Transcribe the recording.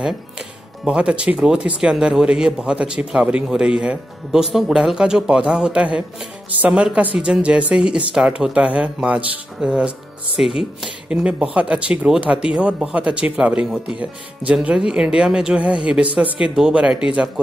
है। बहुत अच्छी ग्रोथ इसके अंदर हो रही है, बहुत अच्छी फ्लावरिंग हो रही है। दोस्तों, गुड़हल का जो पौधा होता है, समर का सीजन जैसे ही स्टार्ट होता है मार्च से ही इनमें बहुत अच्छी ग्रोथ आती है और बहुत अच्छी फ्लावरिंग होती है। जनरली इंडिया में जो है हिबिस्कस के दो वैरायटीज आपको